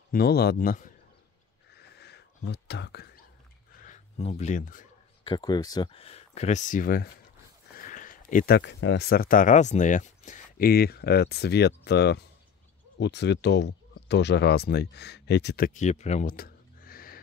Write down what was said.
Ну ладно. Вот так. Ну блин, какое все красивое. Итак, сорта разные. И цвет у цветов тоже разный. Эти такие прям вот.